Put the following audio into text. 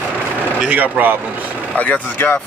Yeah, he got problems. I guess this guy.